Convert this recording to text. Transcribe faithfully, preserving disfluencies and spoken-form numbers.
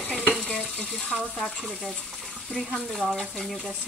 Payment get, if your house actually gets three hundred dollars and you get